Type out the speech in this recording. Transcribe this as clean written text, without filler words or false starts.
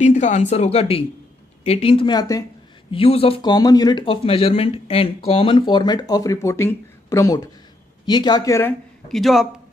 18th का answer होगा D. 18th में आते हैं, use of common unit of measurement and common format of reporting promote. ये क्या कह रहा है कि जो आप